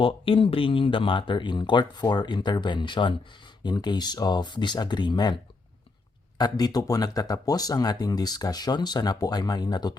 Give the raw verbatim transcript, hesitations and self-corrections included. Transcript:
In bringing the matter in court for intervention in case of disagreement. At dito po nagtatapos ang ating discussion. Sana po ay may natutunan.